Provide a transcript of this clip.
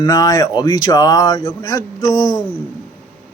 অন্যায় অবিচার যখন একদম।